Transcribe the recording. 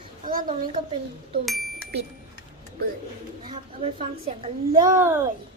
แล้วก็ตรงนี้ก็เป็นตุ่มปิด เปิดนะครับเอาไปฟังเสียงกันเลย